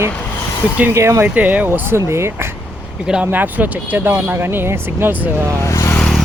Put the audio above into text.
15 km అయితే వస్తుంది. ఇక్కడ మ్యాప్స్లో చెక్ చేద్దామన్నా కానీ సిగ్నల్స్.